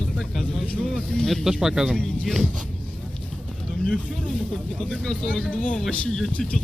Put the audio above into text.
Это тоже покажем. Да мне все равно, хоть по ТДК 42, вообще я чуть-чуть.